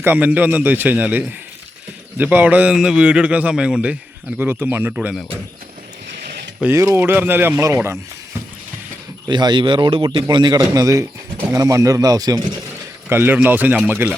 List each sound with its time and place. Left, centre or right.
0.0 s a man's voice: right
4.4 s a man's voice: right
6.6 s speech: centre
6.9 s a man's voice: right
9.2 s speech: right
10.2 s a man's voice: right
10.6 s speech: right
13.1 s a man's voice: right